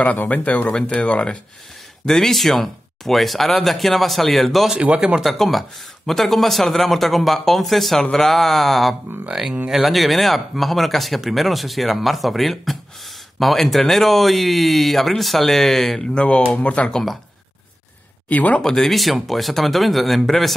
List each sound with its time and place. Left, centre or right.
0.0 s speech: left
2.0 s speech: centre
4.7 s speech: right
5.2 s speech: centre
9.3 s speech: centre
16.2 s speech: left
18.3 s speech: left
18.6 s speech: centre